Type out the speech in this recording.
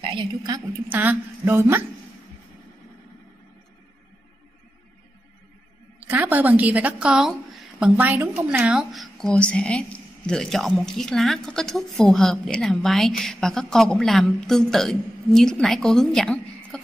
Vẽ cho chú cá của chúng ta đôi mắt. Cá bơi bằng gì vậy các con? Bằng vây đúng không nào? Cô sẽ lựa chọn một chiếc lá có kích thước phù hợp để làm vây và các con cũng làm tương tự như lúc nãy cô hướng dẫn. Các